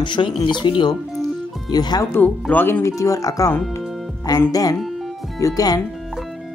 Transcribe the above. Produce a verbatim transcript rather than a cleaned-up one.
Showing in this video, you have to log in with your account and then you can.